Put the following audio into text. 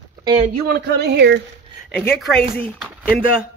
And you want to come in here and get crazy in the